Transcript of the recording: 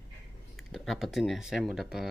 Rapetin ya, saya mau dapat.